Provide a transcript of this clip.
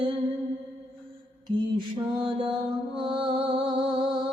কিশলয়।